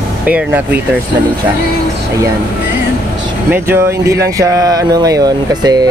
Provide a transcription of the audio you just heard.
Pair na tweeters na din siya. Ayan. Medyo hindi lang siya ano ngayon kasi.